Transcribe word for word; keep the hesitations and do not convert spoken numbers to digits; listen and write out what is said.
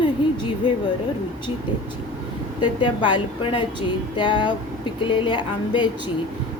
जिव्हेवर रुची त्याची. तर त्या बालपणाची, त्या पिकलेल्या आंब्याची.